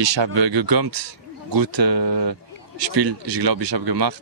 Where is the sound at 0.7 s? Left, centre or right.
Right.